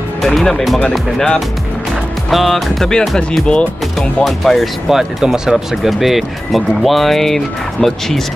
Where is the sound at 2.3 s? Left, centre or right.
Centre.